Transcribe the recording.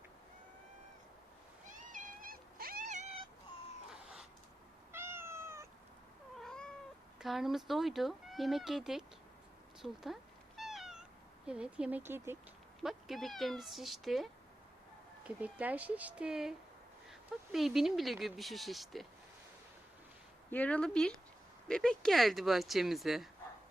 Karnımız doydu. Yemek yedik. Sultan. Evet, yemek yedik. Bak göbeklerimiz şişti. Göbekler şişti. Bak baby'nin bile göbüşü şişti. Yaralı bir bebek geldi bahçemize.